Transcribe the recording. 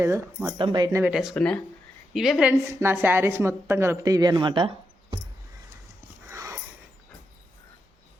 మొత్తం బయటనే పెట్టేసుకున్నా. ఇవే ఫ్రెండ్స్ నా శారీస్ మొత్తం కలిపితే ఇవే అనమాట.